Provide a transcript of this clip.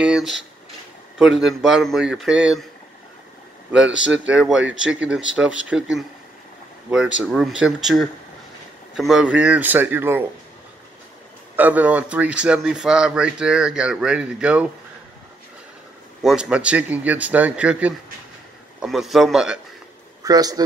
Hands, put it in the bottom of your pan. Let it sit there while your chicken and stuff's cooking, where it's at room temperature. Come over here and set your little oven on 375 right there. I got it ready to go. Once my chicken gets done cooking, I'm going to throw my crust in.